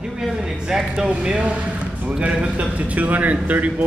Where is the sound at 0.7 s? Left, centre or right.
Centre.